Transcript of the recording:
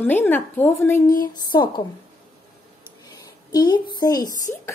Вони наповнені соком. І цей сік